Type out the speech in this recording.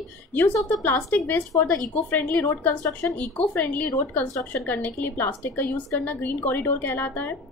Use of the plastic waste for the eco friendly road construction, eco friendly road construction करने के लिए plastic का use करना green corridor कहलाता है।